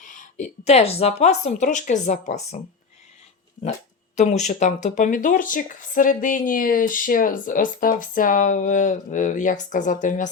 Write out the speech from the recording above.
Теж з запасом, трошки з запасом. Тому що там то помідорчик всередині ще остався, як сказати, в.